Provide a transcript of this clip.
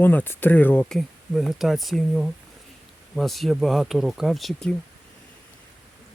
Понад 3 роки вегетації в нього. У вас є багато рукавчиків.